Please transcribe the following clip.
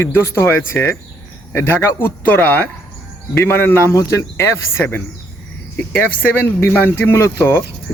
বিধ্বস্ত হয়েছে ঢাকা উত্তরায়। বিমানের নাম হচ্ছেন F-7। F-7 বিমানটি মূলত